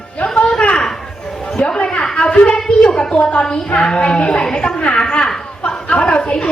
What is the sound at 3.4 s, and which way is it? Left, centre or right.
A woman's voice, centre.